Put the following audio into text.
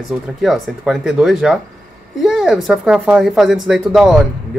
Mais outra aqui, ó, 142 já. E você vai ficar refazendo isso daí toda hora, entendeu?